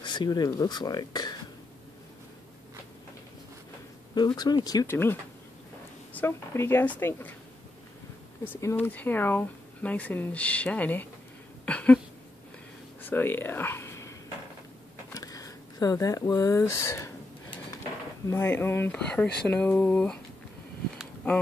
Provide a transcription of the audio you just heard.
See what it looks like. It looks really cute to me. So, what do you guys think? It's Emily's hair all nice and shiny. So yeah. So that was my own personal